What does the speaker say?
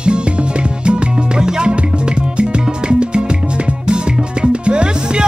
Oya.